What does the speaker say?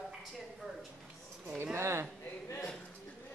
10 virgins. Amen. Amen.